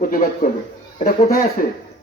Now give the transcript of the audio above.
প্রতিবাদ করবে। এটা কোথায় আছে?